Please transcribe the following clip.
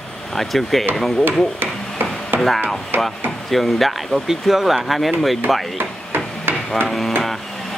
Trường kể bằng gỗ gụ Lào và trường đại có kích thước là 2m17. Và.